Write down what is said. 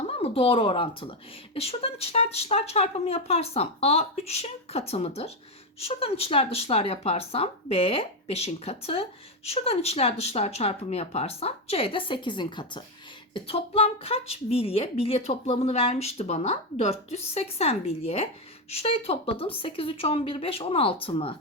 Tamam mı? Doğru orantılı. Şuradan içler dışlar çarpımı yaparsam A 3'ün katı mıdır? Şuradan içler dışlar yaparsam B 5'in katı. Şuradan içler dışlar çarpımı yaparsam C de 8'in katı. Toplam kaç bilye? Bilye toplamını vermişti bana. 480 bilye. Şurayı topladım. 8, 3, 11, 5, 16 mı?